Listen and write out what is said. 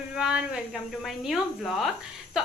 Everyone, welcome to my new vlog. তো।